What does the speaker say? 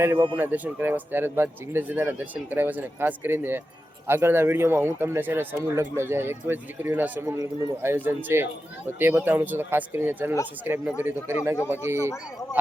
બાપુના દર્શન કરાવ્યા છે, ત્યારબાદ જિજ્ઞેશ દાદાના દર્શન કરાવ્યા છે. અને ખાસ કરીને આગળના વિડીયોમાં હું તમને છે ને સમૂહ લગ્ન, જે 21 દીકરીઓના સમૂહ લગ્નનું આયોજન છે, તો તે બતાવવાનું છે. તો ખાસ કરીને ચેનલને સબસ્ક્રાઈબ ન કરી તો કરી નાખો. બાકી.